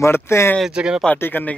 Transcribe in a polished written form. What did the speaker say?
मरते हैं इस जगह में पार्टी करने।